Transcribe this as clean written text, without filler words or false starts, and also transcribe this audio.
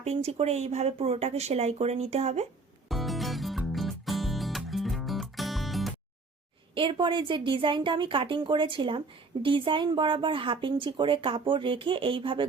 Half inch করে এইভাবে পুরোটাকে সেলাই করে নিতে হবে। এরপরে যে ডিজাইনটা আমি কাটিং করেছিলাম, ডিজাইন বরাবর হাফ ইঞ্চি করে কাপড় রেখে এইভাবে।